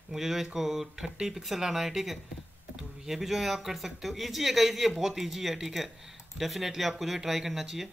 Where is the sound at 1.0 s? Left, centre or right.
Right.